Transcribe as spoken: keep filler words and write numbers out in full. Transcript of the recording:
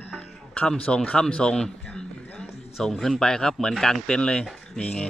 ค่ำทรงค่ำทรง ส่งขึ้นไปครับเหมือนกลางเต็นท์เลย นี่ไง